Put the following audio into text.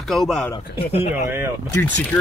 Go about okay. Joo, ei oo. Dude, security.